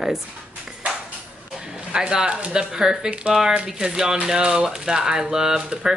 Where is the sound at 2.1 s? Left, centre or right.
Right.